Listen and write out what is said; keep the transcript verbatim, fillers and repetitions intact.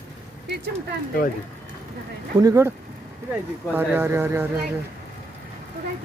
ते चिमटा आणलंय. कुणीकड? अरे अरे अरे अरे अरे.